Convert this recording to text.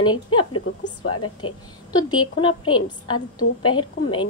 Channel पे आप लोगों को स्वागत है। तो देखो ना फ्रेंड्स, आज दोपहर को मैंने